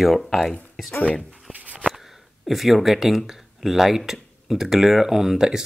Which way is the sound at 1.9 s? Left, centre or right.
Centre.